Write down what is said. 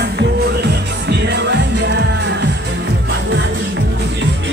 Город смелая, погладишь будет.